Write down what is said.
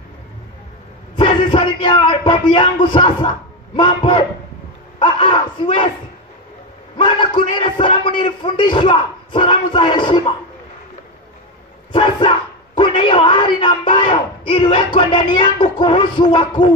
Siwezi salimia babu yangu sasa mambo, siwezi, maana kuna ile salamu nilifundishwa, salamu za heshima. Sasa kuna hiyo hali na ambayo iliwekwa ndani yangu kuhusu wakuu.